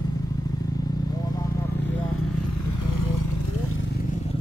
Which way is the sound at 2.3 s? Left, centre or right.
Left.